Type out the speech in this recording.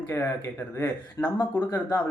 கேட்கறது, நம்ம கொடுக்கறது தான்.